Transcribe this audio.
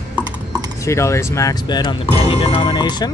$3 max bet on the penny denomination.